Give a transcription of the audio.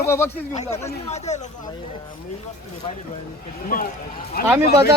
बक्षीस घेऊन जा. आम्ही बाजार.